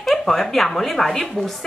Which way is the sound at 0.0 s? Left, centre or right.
Centre.